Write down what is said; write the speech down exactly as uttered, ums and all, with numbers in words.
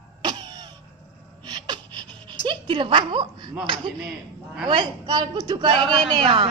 Ih, dilepas, Bu. Moh, ini. Wes kalau kudu koyo ngene ya.